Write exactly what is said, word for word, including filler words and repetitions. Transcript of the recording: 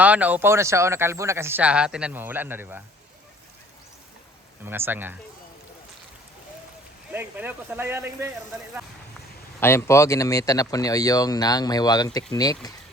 Oh, naupaw na siya. Oh, nakalbo na kasi siya. Ha? Tinan mo, wala na, di ba? Yung mga sanga. Leng, pareho ko sa laya, Leng, be. Aron dali. Ayan po, ginamitan na po ni Oyong ng mahiwagang teknik.